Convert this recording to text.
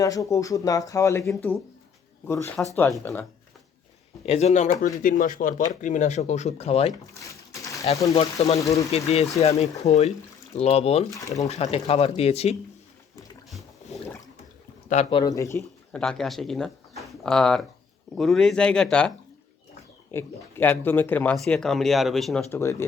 কৃমিনাশক ওষুধ না খাওয়ালে কিন্তু গরুর স্বাস্থ্য আসবে না। এজন্য আমরা প্রতি 3 মাস পর পর কৃমিনাশক ওষুধ খাওয়াই। এখন বর্তমান গরুকে দিয়েছি আমি খোল, লবণ এবং সাথে খাবার দিয়েছি। তারপরেও দেখি ডাকে আসে কিনা। আর গরুর এই জায়গাটা একদম একের মাসিয়ে কামড়িয়ে আরও বেশি নষ্ট করে দিয়ে।